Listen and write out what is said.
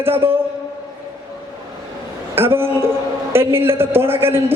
যাব এবং এই মিল্লাতে পড়াকালীন।